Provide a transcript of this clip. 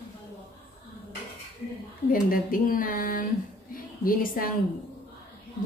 Ganda tingnan. Ginisang.